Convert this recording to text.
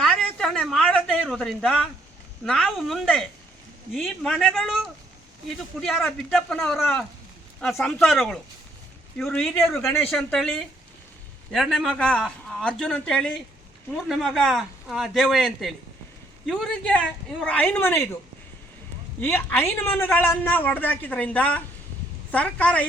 ಕಾರ್ಯಾಚರಣೆ ಮಾಡದೇ ಇರುವುದರಿಂದ ನಾವು ಮುಂದೆ ಈ ಮನೆಗಳು, ಇದು ಕುಡಿಯಾರ ಬಿದ್ದಪ್ಪನವರ ಸಂಸಾರಗಳು. ಇವರು ಹಿರಿಯರು ಗಣೇಶ್ ಅಂತೇಳಿ, ಎರಡನೇ ಮಗ ಅರ್ಜುನ್ ಅಂತೇಳಿ, ಮೂರನೇ ಮಗ ದೇವಯ್ಯ ಅಂತೇಳಿ. ಇವರಿಗೆ ಇವರ ಐನು ಮನೆ ಇದು. ಈ ಐನು ಮನೆಗಳನ್ನು ಒಡೆದಾಕಿದ್ರಿಂದ ಸರ್ಕಾರ.